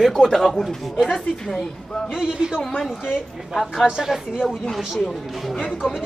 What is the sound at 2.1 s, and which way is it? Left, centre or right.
Speech, centre.